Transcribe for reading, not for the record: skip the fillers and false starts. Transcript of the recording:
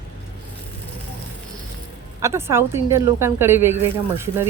आता south Indian लोकांकडे वेगवेगळ्या मशिनरी.